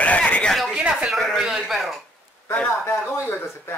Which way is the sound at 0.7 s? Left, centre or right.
Centre.